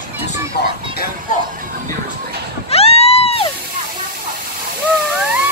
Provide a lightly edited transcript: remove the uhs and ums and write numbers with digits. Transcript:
Disembark and walk to the nearest exit.